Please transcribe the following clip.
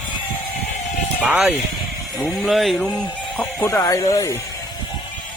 ไป ลุมเลย ลุมคอกโคไดเลย